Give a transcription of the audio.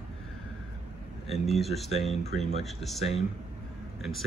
And these are staying pretty much the same. And